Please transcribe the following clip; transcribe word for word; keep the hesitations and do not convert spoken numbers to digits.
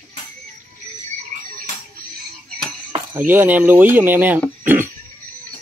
Ở dưới anh em lưu ý giùm em nha.